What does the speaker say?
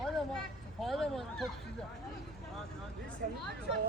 Faul ama top size.